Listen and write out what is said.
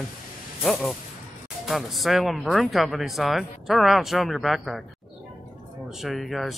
Uh-oh. Found a Salem Broom Company sign. Turn around and show them your backpack. I want to show you guys.